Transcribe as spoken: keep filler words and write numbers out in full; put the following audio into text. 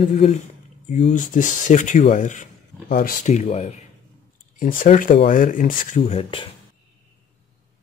We will use this safety wire or steel wire. Insert the wire in screw head.